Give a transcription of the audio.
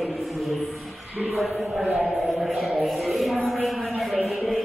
Requesting Barangay Merchandise.